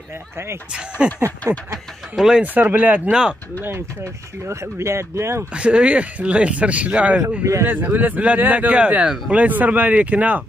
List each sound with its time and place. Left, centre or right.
0.7 s speech: centre
2.1 s speech: centre
2.4 s speech: right
3.6 s speech: right
5.5 s speech: centre